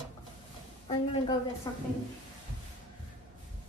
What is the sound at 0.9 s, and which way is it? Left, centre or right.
Speech, centre.